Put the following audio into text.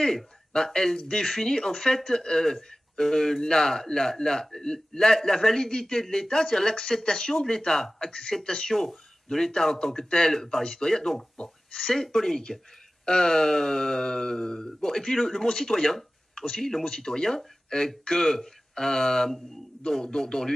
Ben, elle définit en fait la validité de l'État, c'est-à-dire l'acceptation de l'État, acceptation de l'État en tant que tel par les citoyens. Donc, bon, c'est polémique. Bon, et puis le mot citoyen aussi, le mot citoyen, dont